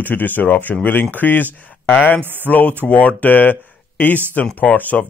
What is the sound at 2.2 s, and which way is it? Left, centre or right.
Speech, right.